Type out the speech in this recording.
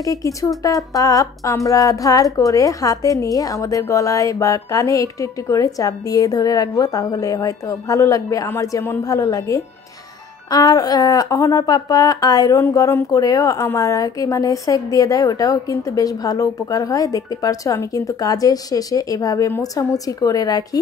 কিছুটা তাপ আমরা ধার করে হাতে নিয়ে আমাদের গলায় বা কানে একটু একটু করে চাপ দিয়ে ধরে রাখবো, তাহলে হয়তো ভালো লাগবে, আমার যেমন ভালো লাগে। আর অহনার পাপা আয়রন গরম করেও আমার কি মানে সেক দিয়ে দেয়, ওটাও কিন্তু বেশ ভালো উপকার হয়। দেখতে পারছো আমি কিন্তু কাজের শেষে এভাবে মোছামুছি করে রাখি।